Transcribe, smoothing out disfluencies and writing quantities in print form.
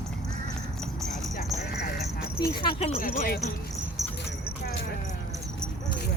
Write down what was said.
มีข้างถนนบ่อย